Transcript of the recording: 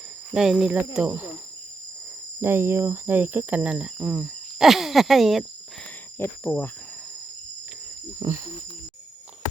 ได้นี่ละโต ได้อยู่ได้คือกันนั่นแหละ เฮ็ดปวก